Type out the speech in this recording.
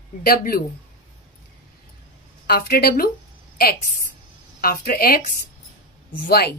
W, after W X, after X Y.